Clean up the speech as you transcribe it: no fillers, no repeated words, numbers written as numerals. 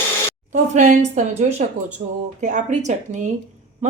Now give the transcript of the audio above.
તો ફ્રેન્ડ્સ, તમે જોઈ શકો છો કે આપણી ચટણી.